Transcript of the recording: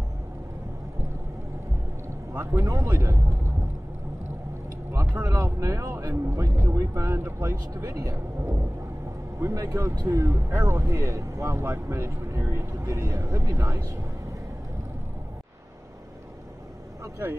Like we normally do. Well, I'll turn it off now and wait till we find a place to video. We may go to Arrowhead Wildlife Management Area to video. That'd be nice. Okay,